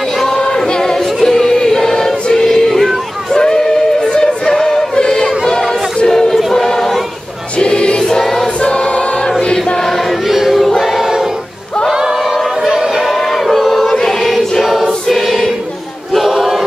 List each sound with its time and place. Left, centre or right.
0.6 s music: centre
2.4 s a sound: centre
3.3 s music: left
4.9 s music: left
6.0 s choir: centre
7.5 s choir: left
10.2 s choir: centre
10.6 s choir: centre
12.6 s a sound: centre
12.9 s crowd: centre
13.8 s choir: centre
14.6 s choir: centre
15.0 s choir: centre